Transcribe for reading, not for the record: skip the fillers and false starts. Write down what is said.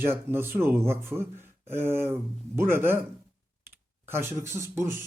Necat Nasıroğlu Vakfı burada karşılıksız burs